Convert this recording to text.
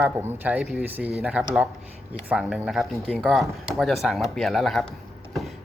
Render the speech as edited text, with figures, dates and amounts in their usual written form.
ผมใช้ PVC นะครับล็อกอีกฝั่งหนึ่งนะครับ จริงๆก็ว่าจะสั่งมาเปลี่ยนแล้วล่ะครับ